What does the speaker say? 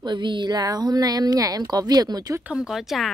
Bởi vì là hôm nay nhà em có việc một chút không có trà.